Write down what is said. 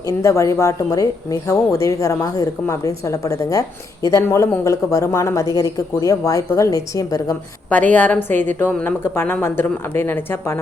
இந்த வழிபாட்டு முறை மிகவும் உதவிகரமாக இருக்கும் அப்படின்னு சொல்லப்படுதுங்க. இதன் மூலம் உங்களுக்கு வருமானம் அதிகரிக்கக்கூடிய வாய்ப்புகள் நிச்சயம் பெருகும். பரிகாரம் செய்துட்டோம், நமக்கு பணம் வந்துடும் அப்படின்னு நினச்சா பணம்.